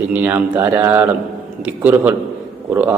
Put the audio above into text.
ഇനി നാം ധാരാളം ദിക്റുകൾ, ഖുർആൻ.